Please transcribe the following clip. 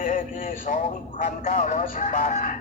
2,910 บาท